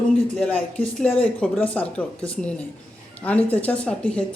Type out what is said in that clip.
घेतलेलं आहे, किसलेलं आहे खोबऱ्यासारखं किसणीने आणि त्याच्यासाठी हे.